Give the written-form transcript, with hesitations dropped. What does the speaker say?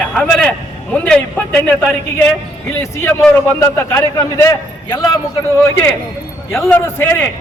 ಆಮೇಲೆ ಮುಂದೆ 28ನೇ ತಾರೀಕಿಗೆ ಇಲ್ಲಿ ಸಿಎಂ ಅವರು ಬಂದಂತ ಕಾರ್ಯಕ್ರಮ ಇದೆ. ಎಲ್ಲ ಮುಖಂಡರು ಹೋಗಿ ಎಲ್ಲರೂ ಸೇರಿ.